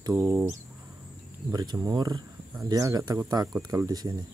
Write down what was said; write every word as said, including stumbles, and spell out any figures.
Tuh berjemur, dia agak takut-takut kalau di sini.